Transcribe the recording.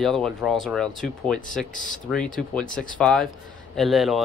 The other one draws around 2.63, 2.65. And then